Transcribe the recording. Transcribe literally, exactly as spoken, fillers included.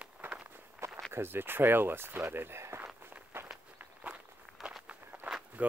because the trail was flooded. Go.